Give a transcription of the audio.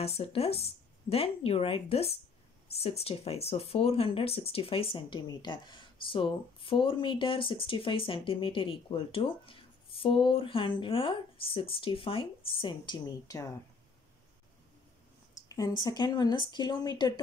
As it is. Then you write this 65. So 465 centimeter. So 4 meter 65 centimeter equal to 465 centimeter. And second one is kilometer to